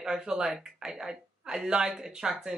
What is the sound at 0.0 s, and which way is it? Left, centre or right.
A woman's voice, centre.